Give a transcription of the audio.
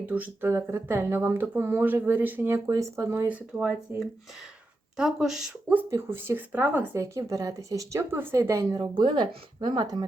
Дуже так ретельно вам допоможе в вирішенні якоїсь складної ситуації. Також успіх у всіх справах, за які беретеся. Що б ви в цей день не робили, ви матимете.